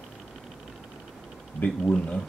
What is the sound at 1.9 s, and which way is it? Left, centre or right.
Speech, centre.